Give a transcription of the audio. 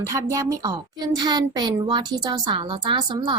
แทบแยกไม่ออกขึ้นแท่นเป็นว่าที่เจ้าสาวแล้วจ้าสำหรับ